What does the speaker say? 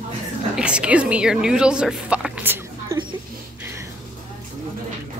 Excuse me, your noodles are fucked.